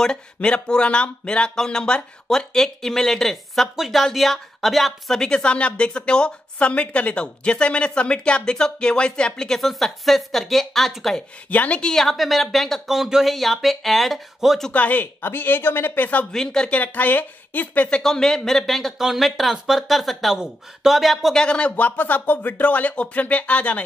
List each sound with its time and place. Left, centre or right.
0.0 s speech: centre
3.6 s speech: centre
5.2 s a woman's voice: centre
9.6 s speech: centre
11.5 s a woman's voice: left
11.8 s speech: centre
14.7 s speech: left
15.2 s speech: left
16.3 s speech: centre
16.7 s speech: left
18.0 s speech: centre
21.4 s a woman's voice: left